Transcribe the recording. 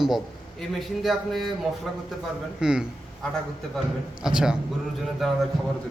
সম্ভব? এই মেশিন দিয়ে আপনি মশলা করতে পারবেন, আটা করতে পারবেন, গরুর জন্য দানাদার খাবার।